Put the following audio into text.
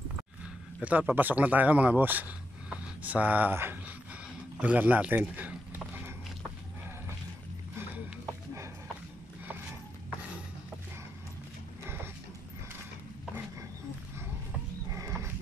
Ito, papasok na tayo mga boss sa lugar natin.